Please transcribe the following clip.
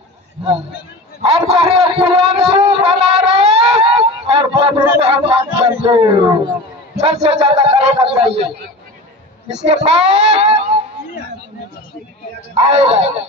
अब चाहिए प्रियांशु बनारस और बबलू पहलवान जम्मू। जल्द से ज्यादा खड़े कर जाइए, इसके बाद आएगा।